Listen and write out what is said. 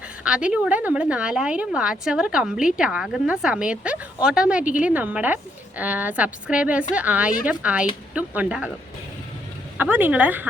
അതിലൂടെ നമ്മൾ 4000 വാച്ച് അവർ കംപ്ലീറ്റ് ആകുന്ന സമയത്ത് ഓട്ടോമാറ്റിക്കലി നമ്മുടെ സബ്സ്ക്രൈബേഴ്സ് 1000 ആയിട്ടും ഉണ്ടാകും. അപ്പോൾ നിങ്ങൾ